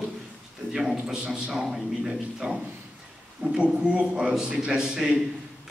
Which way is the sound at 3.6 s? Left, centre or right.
Right.